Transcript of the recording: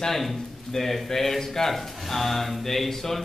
Designed the first cars and they sold.